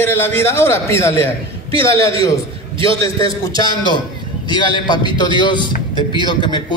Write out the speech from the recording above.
La vida, ahora pídale, pídale a Dios. Dios le está escuchando. Dígale: papito Dios, te pido que me cures.